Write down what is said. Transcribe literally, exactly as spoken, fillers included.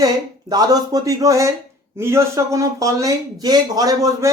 দ্বাদশপতি গ্রহের নিজস্ব কোনো ফল নেই, যে ঘরে বসবে।